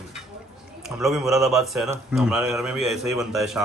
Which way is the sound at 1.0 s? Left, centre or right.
Centre.